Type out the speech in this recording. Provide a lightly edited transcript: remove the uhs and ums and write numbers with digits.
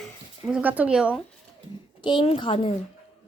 무슨 카톡이요? 게임 가능.